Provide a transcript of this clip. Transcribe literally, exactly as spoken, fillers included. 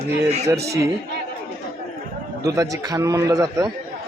हे जर्सी दुधाची खाण म्हणलं जातं.